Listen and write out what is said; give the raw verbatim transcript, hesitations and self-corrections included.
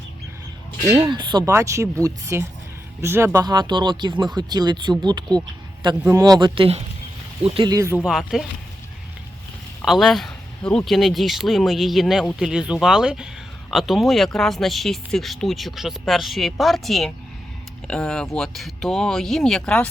У собачій будці. Вже багато років ми хотіли цю будку, так би мовити, утилізувати. Але руки не дійшли, ми її не утилізували. А тому якраз на шість цих штучок, що з першої партії, е, от, то їм якраз.